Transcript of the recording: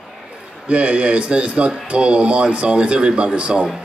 Yeah, it's not Paul or mine song, it's every bugger's song.